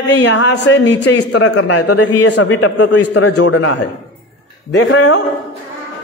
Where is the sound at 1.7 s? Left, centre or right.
Left.